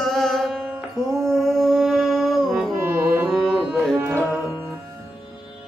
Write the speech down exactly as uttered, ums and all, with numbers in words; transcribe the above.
खो बैठा।